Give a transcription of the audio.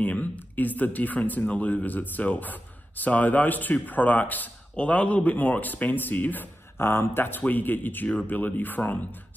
Is the difference in the louvres itself. So those two products, although a little bit more expensive, that's where you get your durability from.